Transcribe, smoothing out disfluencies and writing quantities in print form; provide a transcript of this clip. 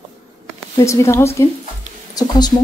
Willst du wieder rausgehen? Zu Cosmo?